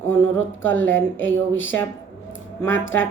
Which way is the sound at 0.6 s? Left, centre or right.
Centre.